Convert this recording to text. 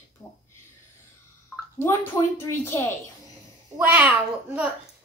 1.3K. Wow.